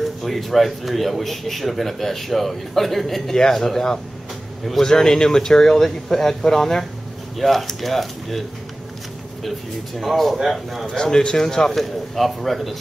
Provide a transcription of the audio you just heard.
Bleeds right through you. I wish you should have been at that show. You know what I mean? Yeah, no doubt. Was there any new material that you had put on there? Yeah, we did. Did a few new tunes. Oh, Some new tunes off the record that's